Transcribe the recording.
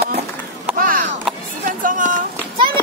好不好？10分钟哦。